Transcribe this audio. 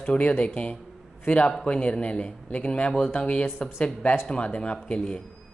Studio देखें, फिर आप कोई निर्णय लें। लेकिन मैं बोलता हूँ कि ये सबसे बेस्ट माध्यम है आपके लिए।